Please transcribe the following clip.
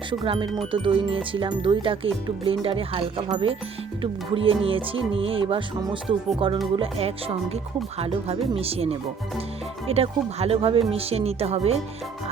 100 গ্রামের মতো দই নিয়েছিলাম। দইটাকে একটু ব্লেন্ডারে হালকাভাবে একটু ঘুরিয়ে নিয়েছি। নিয়ে এবার সমস্ত উপকরণগুলো একসঙ্গে খুব ভালোভাবে মিশিয়ে নেব। এটা খুব ভালোভাবে মিশিয়ে নিতে হবে।